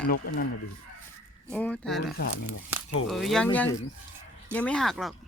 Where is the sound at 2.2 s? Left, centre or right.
Left.